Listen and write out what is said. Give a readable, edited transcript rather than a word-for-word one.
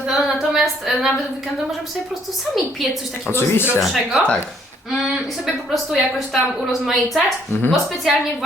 Natomiast nawet w weekendy możemy sobie po prostu sami piec coś takiego zdrowszego. Tak. I sobie po prostu jakoś tam urozmaicać, bo specjalnie.